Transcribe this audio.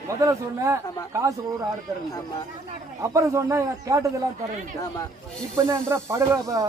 முதல்ல சொன்ன காசு கூட ஆடு தரேன். அப்புறம் சொன்ன கேட்டதெல்லாம் தரேன். இப்ப என்னன்ற படுக.